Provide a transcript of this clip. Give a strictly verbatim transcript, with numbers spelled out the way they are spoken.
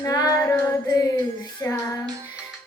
Народився.